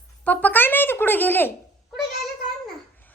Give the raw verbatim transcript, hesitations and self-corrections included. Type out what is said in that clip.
पप्पा काय माहिती कुठे गेले. कुठे गेले? थांब ना.